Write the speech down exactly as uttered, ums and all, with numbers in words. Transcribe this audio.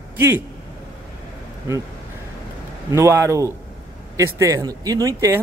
Aqui no aro externo e no interno.